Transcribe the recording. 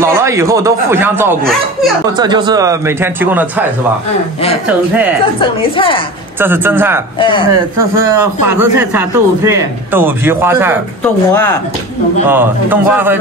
老了以后都互相照顾。这就是每天提供的菜是吧？嗯，蒸菜。这蒸的菜。这是蒸菜。这是花枝菜炒豆腐皮。豆腐皮花菜。冬瓜。哦，冬瓜和。